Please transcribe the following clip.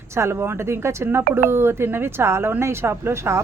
చాలా బాగుంటుంది. ఇంకా చిన్నప్పుడు తిన్నవి చాలా ఉన్నాయి ఈ షాప్లో. షాప్.